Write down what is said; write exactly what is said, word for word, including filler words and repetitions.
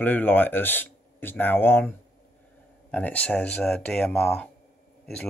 Blue light is, is now on, and it says uh, D M R is